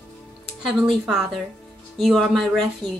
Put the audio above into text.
Heavenly Father, you are my refuge.